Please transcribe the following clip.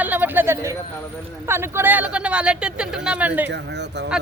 అవ్వట్లేదండి. పని కూడా వెళ్ళకుండా వాళ్ళు ఎట్టి తింటున్నామండి.